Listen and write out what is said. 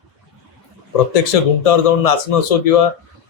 प्रत्यक्ष घुमटावर जाऊन नाचणं असो किंवा